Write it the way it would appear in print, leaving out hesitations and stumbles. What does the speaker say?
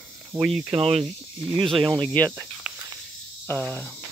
We can usually only get